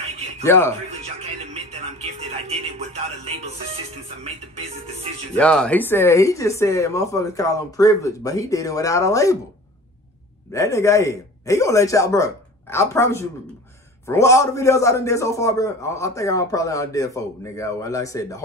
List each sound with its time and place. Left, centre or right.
0.5 s a man's voice: centre
1.0 s music: centre
5.4 s a man's voice: centre
10.5 s a man's voice: centre